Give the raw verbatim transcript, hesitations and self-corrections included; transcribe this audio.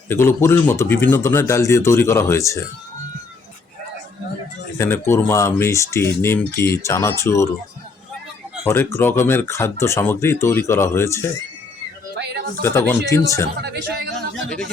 এগুলো পুরীর মতো বিভিন্ন ধরনের ডাল দিয়ে তৈরি করা হয়েছে। এখানে কুরমা, মিষ্টি, নিমকি, চানাচুর, হরেক রকমের খাদ্য সামগ্রী তৈরি করা হয়েছে। ক্রেতাগণ কিনছেন।